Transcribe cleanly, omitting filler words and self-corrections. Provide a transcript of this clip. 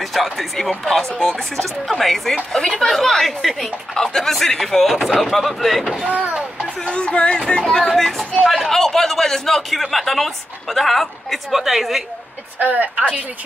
Shocked it's even possible. This is just amazing. Are we the first ones, I think? I've never seen it before, so probably. This is crazy. Look at this. And oh, by the way, there's no queue at McDonald's. What the hell? It's what day is it? It's actually.